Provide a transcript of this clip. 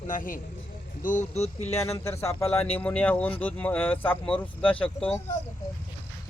नाही. दूध पिल्यानंतर सापाला निमोनिया होऊन साप मरू सुद्धा शकतो.